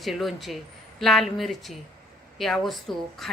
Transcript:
लोणचे, लाल मिरची या वस्तू.